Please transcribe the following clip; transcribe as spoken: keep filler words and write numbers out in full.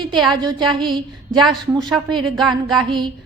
আজও চাহি, যাস মুসাফের গান গাহি।